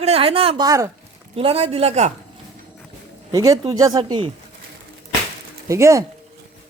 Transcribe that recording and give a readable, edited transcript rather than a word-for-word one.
आहे ना बार, तुला नाही दिला का? हे घे तुझ्यासाठी, हे घे.